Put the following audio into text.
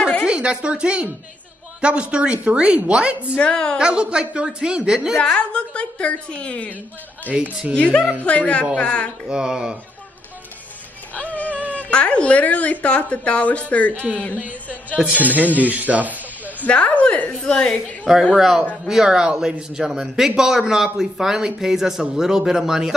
13. That's 13. That was 33. What? No. That looked like 13, didn't it? That looked like 13. 18. You got to play that back. I literally thought that that was 13. That's some Hindu stuff. That was like... All right, we're out. We are out, ladies and gentlemen. Big Baller Monopoly finally pays us a little bit of money.